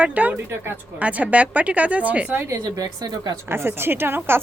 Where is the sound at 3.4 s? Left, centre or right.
Right.